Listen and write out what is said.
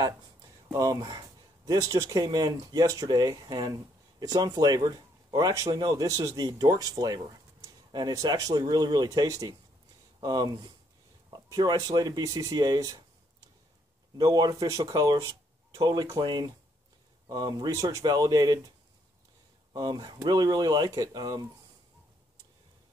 This just came in yesterday, and it's unflavored. Or actually, no, this is the Dorks flavor, and it's actually really, really tasty. Pure isolated BCCAs, no artificial colors, totally clean, research validated. Really, really like it.